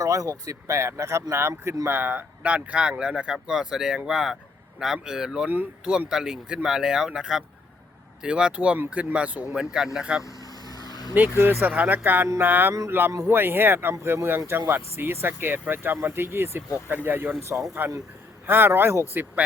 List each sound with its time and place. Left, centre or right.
0.0 s speech: right
1.9 s speech: right
5.5 s speech: right
6.1 s speech: centre
10.2 s vehicle: left
11.1 s speech: right